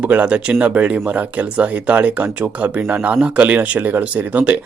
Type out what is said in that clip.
ಗಳಾದ ಚಿನ್ನ, ಬೆಳ್ಳಿ, ಮರ ಕೆಲಸ, ಹಿತ್ತಾಳೆ, ಕಂಚು, ಕಬ್ಬಿಣ, ನಾನಾ ಕಲ್ಲಿನ ಶಿಲೆಗಳು ಸೇರಿದಂತೆ.